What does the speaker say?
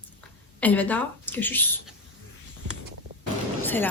Elveda. Görüşürüz. Selam.